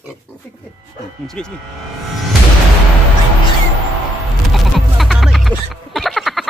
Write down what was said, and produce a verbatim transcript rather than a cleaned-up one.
Hmm, sige, sige.